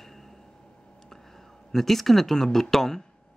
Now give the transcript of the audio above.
Натискането на бутон.